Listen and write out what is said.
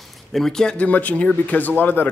And we can't do much in here because a lot of that